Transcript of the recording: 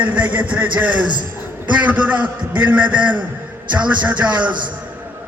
Yerine getireceğiz. Durdurak bilmeden çalışacağız.